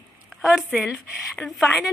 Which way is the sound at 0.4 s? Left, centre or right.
Centre.